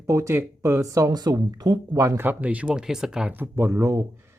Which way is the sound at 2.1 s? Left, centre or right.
Right.